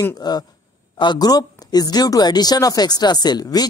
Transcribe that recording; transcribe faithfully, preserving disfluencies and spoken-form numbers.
uh, a group is due to addition of extra shell which.